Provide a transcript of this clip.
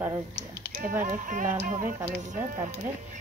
কালো জিরা। এবার একটু লাল হবে কালো জিরা, তারপরে।